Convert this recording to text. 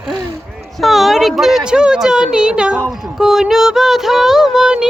আর কিছু জানি না, কোনো বাধা মানি।